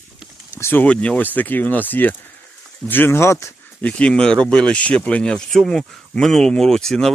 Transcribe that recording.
Сьогодні ось такий у нас є джингат, який ми робили щеплення в минулому році на.